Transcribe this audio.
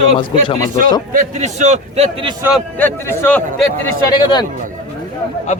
মাছ, গুলশা মাছ দর্শক। 3300, 3300, 3300, 3300 টাকা দেন।